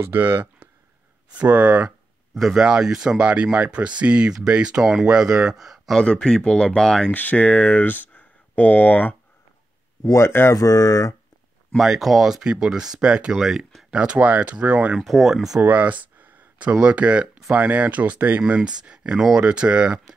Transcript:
For the value somebody might perceive based on whether other people are buying shares or whatever might cause people to speculate. That's why it's real important for us to look at financial statements in order to